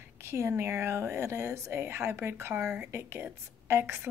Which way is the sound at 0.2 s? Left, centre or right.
Right.